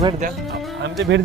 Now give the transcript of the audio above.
भेट द्या. आमची भेट.